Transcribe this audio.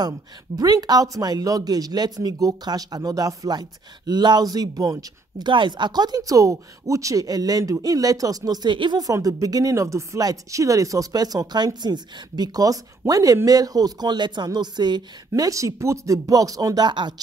Bring out my luggage, let me go cash another flight. Lousy bunch. Guys, according to Uche Elendu, he let us know say even from the beginning of the flight, she don dey suspect some kind things, because when a male host come let her know say make she put the box under her.